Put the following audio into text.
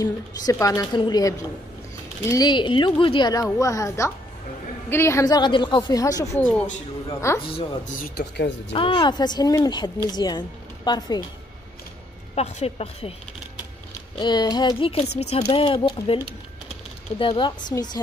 Je sais pas، أنا كنقول ليها بيم. اللي اللوغو ديالها هو هذا. قال لي حمزة غادي نلقاو فيها، شوفوا. 10h à 18h15 le dimanche. آه، فاتحين من الحد، مزيان، parfait parfait parfait. هذه كان سميتها بابو قبل ودابا سميتها.